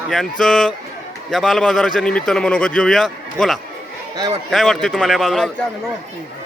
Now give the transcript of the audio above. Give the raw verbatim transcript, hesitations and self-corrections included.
यांचं या बालबाजाराच्या निमित्तानं मनोगत घेऊया. बोला, काय वाटतं काय वाटते तुम्हाला या बाजारात? चांगलं वाटतंय.